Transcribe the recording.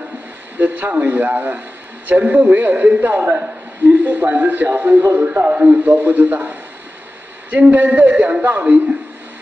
这唱以来啊，全部没有听到的，你不管是小声或是大声都不知道。今天在讲道理。